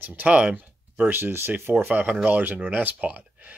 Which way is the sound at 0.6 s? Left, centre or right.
Right.